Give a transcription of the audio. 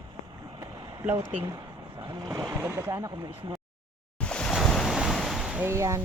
Floating. Sana, maganda sana kung may snow. Ayan.